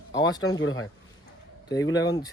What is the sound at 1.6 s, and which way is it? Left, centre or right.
Speech, centre.